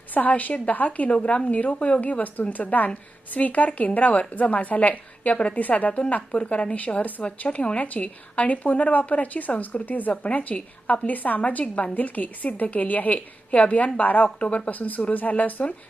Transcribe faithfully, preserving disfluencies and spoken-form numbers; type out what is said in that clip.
सहाशे दहा किलोग्राम निरुपयोगी वस्तूंचं दान स्वीकार केंद्रावर जमा झालंय. या प्रतिसादातून नागपूरकरांनी शहर स्वच्छ ठेवण्याची आणि पुनर्वापराची संस्कृती जपण्याची आपली सामाजिक बांधिलकी सिद्ध केली आहे. हे अभियान बारा ऑक्टोबरपासून सुरू झालं असून.